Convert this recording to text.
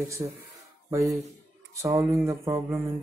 By solving the problem.